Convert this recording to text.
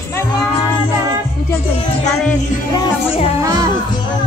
Mañana. Muchas felicidades. Gracias. Muchas más.